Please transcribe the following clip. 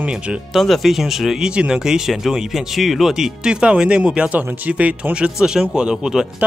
命值。当在飞行时，一技能可以选中一片区域落地，对范围内目标造成击飞，同时自身获得护盾。当